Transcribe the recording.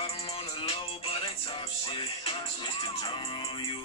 On the low, but ain't top shit. Switch the genre on you.